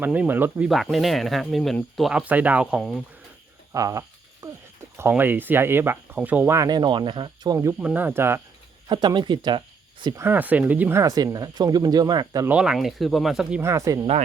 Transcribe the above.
มันไม่เหมือนรถวิบากแน่ๆนะฮะไม่เหมือนตัว upside down ของไอ้ CRF อะของโชว่าแน่นอนนะฮะช่วงยุบมันน่าจะถ้าจำไม่ผิดจะ 15 เซนหรือ 25 เซนนะฮะช่วงยุบมันเยอะมากแต่ล้อหลังเนี่ยคือประมาณสัก 25 เซนได้